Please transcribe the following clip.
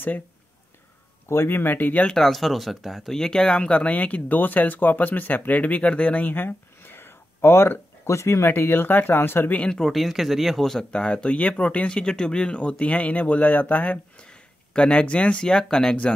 से कोई भी मटेरियल ट्रांसफ़र हो सकता है। तो ये क्या काम कर रही हैं कि दो सेल्स को आपस में सेपरेट भी कर दे रही हैं और कुछ भी मटेरियल का ट्रांसफ़र भी इन प्रोटीन्स के ज़रिए हो सकता है। तो ये प्रोटीन्स की जो ट्यूबुलिन होती हैं इन्हें बोला जाता है कनेक्जेंस या कनेक्शन।